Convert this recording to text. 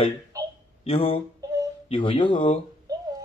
Yuhu. Yuhu yuhu.